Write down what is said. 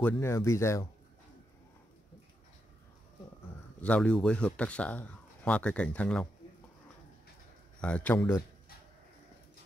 Cuốn video giao lưu với hợp tác xã Hoa Cây Cảnh Thăng Long trong đợt.